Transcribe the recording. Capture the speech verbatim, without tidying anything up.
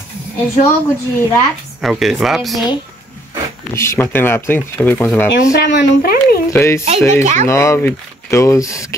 É jogo de lápis. É o quê? Lápis? Ixi, mas tem lápis, hein? Deixa eu ver quantos lápis. É um pra Manu, um pra mim. três, seis, nove, doze,